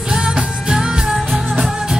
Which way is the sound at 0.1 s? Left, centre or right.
Centre.